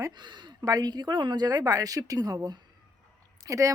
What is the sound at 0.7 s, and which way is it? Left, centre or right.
A woman's voice, right.